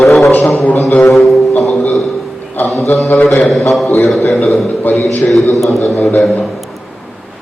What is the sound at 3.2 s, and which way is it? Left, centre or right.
A man's voice, centre.